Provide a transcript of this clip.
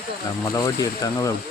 மொதல் வாட்டி எடுத்தாங்க.